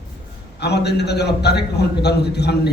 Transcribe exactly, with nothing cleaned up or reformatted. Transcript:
আমাদের নেতা জনাব তারেক রহমান প্রধান অতিথি হননি।